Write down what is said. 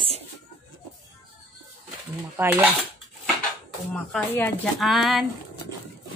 Kung makaya. Kung makaya dyan.